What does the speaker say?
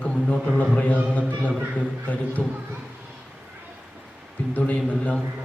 മുന്നോട്ടുള്ള പ്രയാണത്തിൽ അവർക്ക് കരുത്തും പിന്തുണയുമെല്ലാം.